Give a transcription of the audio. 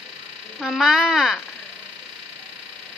妈妈。